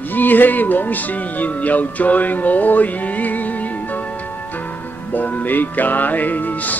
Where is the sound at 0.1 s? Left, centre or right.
Left.